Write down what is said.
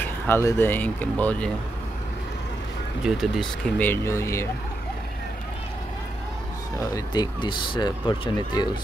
Holiday in Cambodia due to this Khmer New Year. So we take this opportunity.